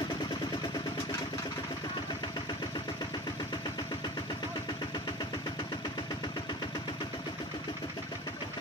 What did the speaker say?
(no speech)